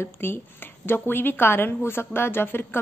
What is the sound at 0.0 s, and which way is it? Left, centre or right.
A woman's voice, left.